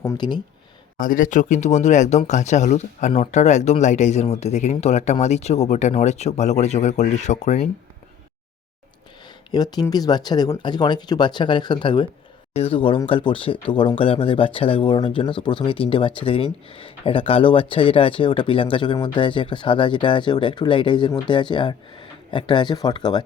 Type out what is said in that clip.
কমতি নেই। মাদিটার চোখ কিন্তু বন্ধুরা একদম কাঁচা হলুদ, আর নটটারও একদম লাইট আইজের মধ্যে। দেখে নিন, তলারটা মাদির চোখ, ওপরটা নরের চোখ। ভালো করে চোখের কোয়ালিটি শখ করে নিন। এবার 3 পিস বাচ্চা দেখুন। আজকে অনেক কিছু বাচ্চা কালেকশন থাকবে, যেহেতু গরমকাল পড়ছে, তো গরমকালে আপনাদের বাচ্চা লাগবে ওড়ানোর জন্য। তো প্রথমেই তিনটে বাচ্চা দেখে নিন। একটা কালো বাচ্চা যেটা আছে ওটা পিলাঙ্কা চোখের মধ্যে আছে, একটা সাদা যেটা আছে ওটা একটু লাইট আইজের মধ্যে আছে, আর একটা আছে ফটকা বাচ্চা।